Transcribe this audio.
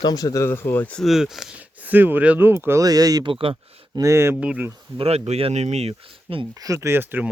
Там ще треба заховати. Сиву рядовку, але я її поки не буду брати, бо я не вмію. Ну, що то я з трьома.